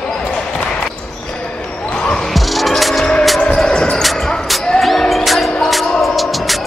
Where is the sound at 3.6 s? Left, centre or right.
Centre.